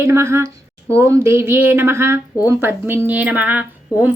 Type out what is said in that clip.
నమః. ఓం దేవ్యే నమః. ఓం పద్మిన్యే నమః. ఓం.